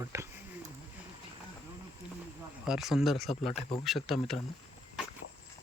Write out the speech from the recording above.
फार सुंदर असा प्लॉट आहे, बघू शकता मित्रांनो.